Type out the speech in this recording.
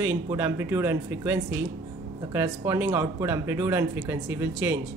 Input amplitude and frequency, the corresponding output amplitude and frequency will change.